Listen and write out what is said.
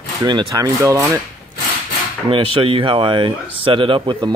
Doing the timing belt on it. I'm going to show you how I set it up with the